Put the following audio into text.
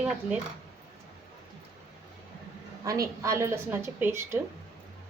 घातलेत आणि आलं लसणाची पेस्ट.